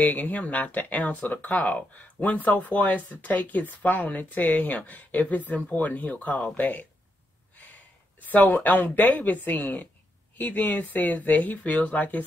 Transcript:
Begging him not to answer the call. Went so far as to take his phone and tell him if it's important, he'll call back. So on David's end, he then says that he feels like it's